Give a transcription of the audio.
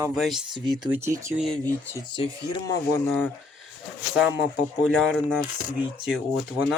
Весь світ. Ви тільки уявіть, ця фірма, вона сама популярна в світі. От вона.